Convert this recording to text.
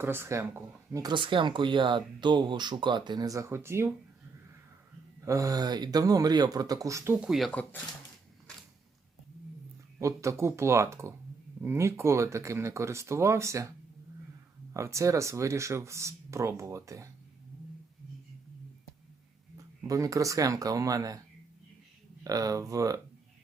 Мікросхемку. Мікросхемку я довго шукати не захотів. І давно мріяв про таку штуку, як от таку платку. Ніколи таким не користувався, а в цей раз вирішив спробувати. Бо мікросхемка у мене в